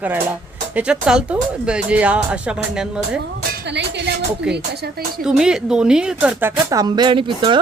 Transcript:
करायला. ह्याच्यात चालतो म्हणजे या अशा भांड्यांमध्ये? हो, कलाई केल्यावर तुम्ही कशातही तुम्ही दोन्ही करता का, तांबे आणि पितळ?